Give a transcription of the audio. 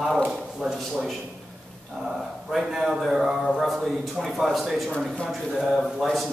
Model legislation. Right now, there are roughly 25 states around the country that have licensed.